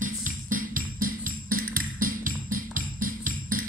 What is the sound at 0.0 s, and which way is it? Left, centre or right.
Music, right.